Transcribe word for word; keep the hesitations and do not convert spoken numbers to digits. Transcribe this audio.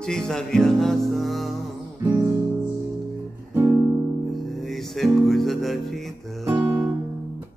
Diz a minha razão, isso é coisa da vida.